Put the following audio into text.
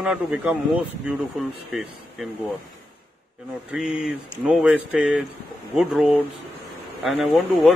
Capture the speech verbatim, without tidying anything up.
To become most beautiful space in Goa. You know, trees, no wastage, good roads, and I want to work.